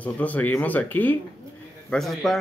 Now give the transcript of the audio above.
Nosotros seguimos aquí. Gracias, pa.